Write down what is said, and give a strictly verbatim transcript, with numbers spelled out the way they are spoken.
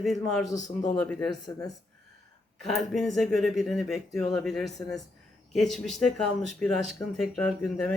Sevilme arzusunda olabilirsiniz. Kalbinize göre birini bekliyor olabilirsiniz. Geçmişte kalmış bir aşkın tekrar gündeme